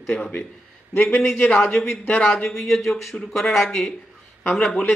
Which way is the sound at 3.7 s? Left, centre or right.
Centre.